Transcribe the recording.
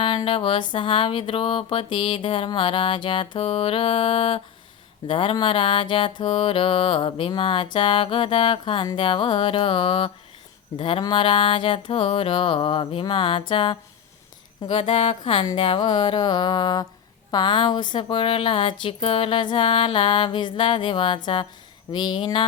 पांडव सहावी द्रौपदी धर्मराजा थोर, धर्मराजा थोर, भीमाचा गदा खांद्यावर, धर्मराजा थोर, भीमाचा गदा खांद्यावर. पाऊस पडला चिखल झाला, भिजला देवाचा विणा.